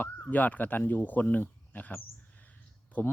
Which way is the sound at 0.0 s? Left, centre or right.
Left.